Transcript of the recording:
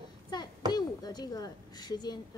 在 V5的这个时间。